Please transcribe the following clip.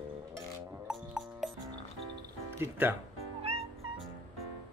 できた。